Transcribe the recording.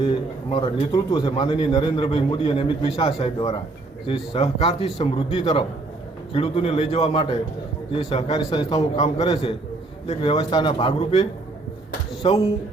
અમારા નેતૃત્વ છે માનનીય નરેન્દ્રભાઈ મોદી અને અમિતભાઈ શાહ સાહેબ દ્વારા જે સહકારથી સમૃદ્ધિ તરફ ખેડૂતોને લઈ જવા માટે જે સહકારી સંસ્થાઓ કામ કરે છે, એક વ્યવસ્થાના ભાગરૂપે સૌ.